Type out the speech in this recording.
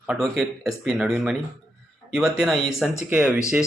Advocate SP Naduvinamani. ಇವತ್ತಿನ ಈ ಸಂಚಿಕೆಯ ವಿಶೇಷ.